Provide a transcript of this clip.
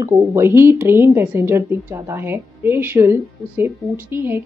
को वही train passenger दिख जाता है। रेशल उसे पूछती है।